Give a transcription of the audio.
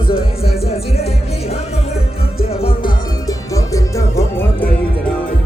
สวยใส่เสื้อสีแดงที่หาต้องให้เขาเชื่อฟังมาเขาเป็นเจ้าของหัวใจจะได้